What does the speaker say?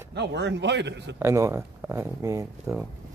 No, we're invited. I know. I mean, the.